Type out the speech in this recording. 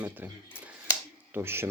Товщина.